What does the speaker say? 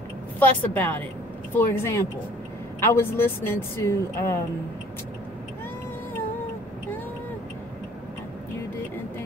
Fuss about it. For example, I was listening to you didn't think.